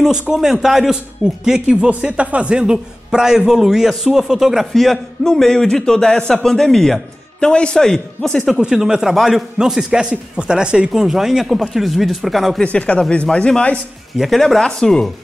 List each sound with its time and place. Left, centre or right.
0.3 s a man's voice: centre
8.5 s speech: centre
12.6 s speech: left
14.1 s speech: centre
14.6 s a man's voice: centre